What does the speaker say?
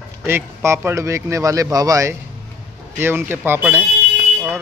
एक पापड़ बेचने वाले बाबा है, ये उनके पापड़ हैं। और।